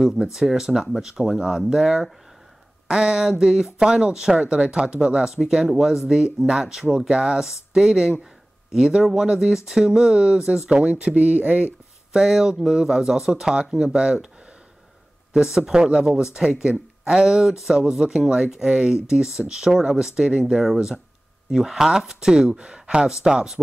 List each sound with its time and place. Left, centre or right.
0.0 s speech: centre; by 11.6 s right
12.1 s speech: centre
15.3 s speech: centre